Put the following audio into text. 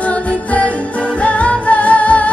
Ni tengo nada.